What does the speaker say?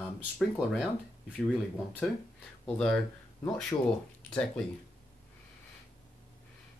Sprinkle around if you really want to, although I'm not sure exactly.